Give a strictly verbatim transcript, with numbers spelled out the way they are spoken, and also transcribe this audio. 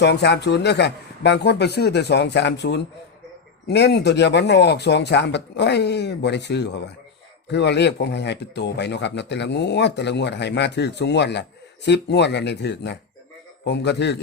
สองสามศูนย์ด้วยค่ะ บางคนไปซื้อแต่สองสามศูนย์ เน้นตัวเดียวมันมาออกสองสามโอ้ยบ่ได้ซื้อเพราะว่า คือว่าเลขผมให้ให้เป็นตัวไปเนาะครับเนาะแต่ละงวดแต่ละงวดให้มาถึกสุงวดละสิบงวดละในถึกนะ ผมก็ถึก